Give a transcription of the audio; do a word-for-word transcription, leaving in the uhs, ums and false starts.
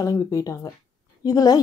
கிளம்பி போயிட்டாங்க. இதில்.